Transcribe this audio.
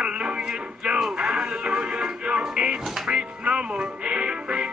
Hallelujah, Joe. Hallelujah, Joe. Ain't preach no more. Ain't preach.